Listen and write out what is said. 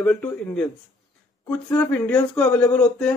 To Indians. कुछ सिर्फ Indians को अवेलेबल होते हैं।